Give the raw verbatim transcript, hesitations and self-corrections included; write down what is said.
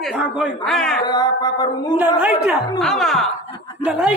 ஆ, கோயில். ஆ. இந்த லைட் ஆமா. இந்த லைட்.